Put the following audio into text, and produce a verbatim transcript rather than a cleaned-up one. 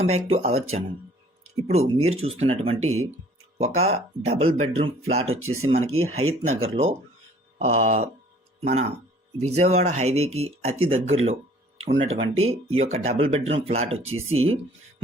Back to our channel. ఇప్పుడు మీరు చూస్తున్నటువంటి ఒక double bedroom flat వచ్చేసి మనకి హయత్ నగర్లో ఆ, మన విజయవాడ హైవేకి అతి దగ్గరలో ఉన్నటువంటి ఈ యొక్క double bedroom flat వచ్చేసి.